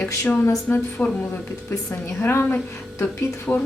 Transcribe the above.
Якщо у нас над формулою підписані грами, то під формулою